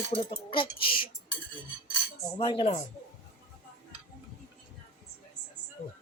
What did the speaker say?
Po na ito. Clutch! O, kumain ka na.